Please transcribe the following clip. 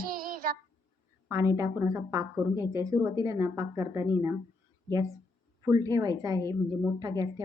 पाणी टाकून असा पाक करून घ्यायचा आहे. सुरुवातीला ना पाक करताना ना गॅस फुल ठेवायचा आहे, म्हणजे मोठा गॅस.